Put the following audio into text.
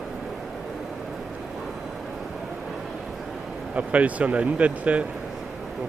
Après ici on a une Bentley.